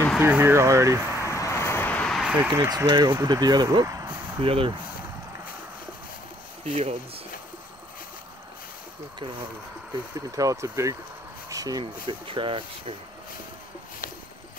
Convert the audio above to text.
Through here already, making its way over to the other, whoop, the other fields. Look at all the, you can tell it's a big machine, the big tracks. And